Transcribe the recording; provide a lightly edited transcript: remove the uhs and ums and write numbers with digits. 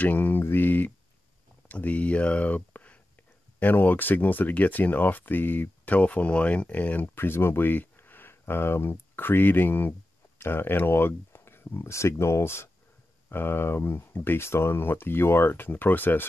The analog signals that it gets in off the telephone line, and presumably creating analog signals based on what the UART and the processor.